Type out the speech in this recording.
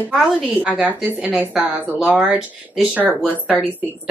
Quality, I got this in a size large. This shirt was $36.